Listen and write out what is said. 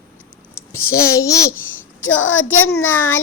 ശരി. ചോദ്യം 4.